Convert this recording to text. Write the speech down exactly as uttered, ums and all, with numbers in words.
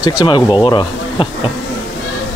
찍지 말고 먹어라.